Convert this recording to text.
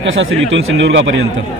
कसं असेल इथून सिंधुदुर्गापर्यंत?